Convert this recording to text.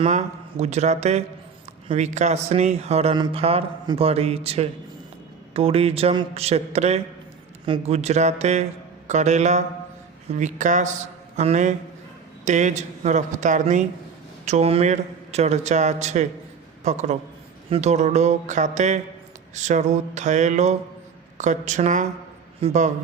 માં ગુજરાતે વિકાસની હરણફાળ ભરી છે. ટુરિઝમ ક્ષેત્રે ગુજરાતે કરેલા વિકાસ અને તેજ રફતારની ચોમેર ચર્ચા છે. ફકરો. ધોરડો ખાતે શરૂ થયેલો કચ્છના ભવ્ય.